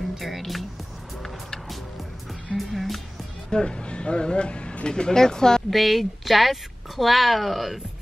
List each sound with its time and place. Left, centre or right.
0.1 s speech: centre
1.2 s music: centre
3.4 s speech: centre
5.7 s a woman's voice: centre